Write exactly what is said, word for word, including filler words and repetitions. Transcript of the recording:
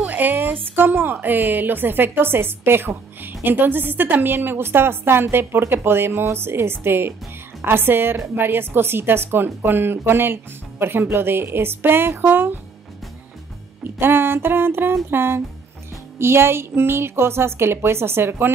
Es como eh, los efectos espejo. Entonces este también me gusta bastante porque podemos este, hacer varias cositas con, con, con él. Por ejemplo, de espejo. Y tran, tran, tran, tran. Y hay mil cosas que le puedes hacer con